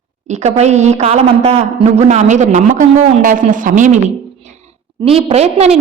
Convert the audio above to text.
ఇకపై ఈ కాలమంతా నువ్వు నా మీద నమ్మకంగా ఉండాల్సిన సమయం ఇది. నీ ప్రయత్నాన్ని.